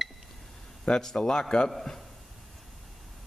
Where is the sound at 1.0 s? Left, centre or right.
Centre.